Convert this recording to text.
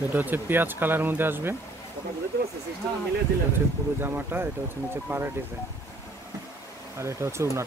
এটা হচ্ছে পেঁয়াজ কালারের মধ্যে আসবে। এটা হচ্ছে পুরো জামাটা, এটা হচ্ছে নিচে পাড়া ডিজাইন, আর এটা হচ্ছে ওড়নাটা।